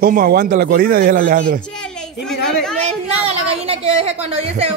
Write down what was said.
¿Cómo aguanta la Corina? Dije la Alejandra. Y mira, ve. No es nada la gallina que yo dejé cuando hice.